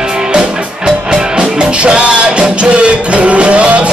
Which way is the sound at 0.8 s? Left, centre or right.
Right.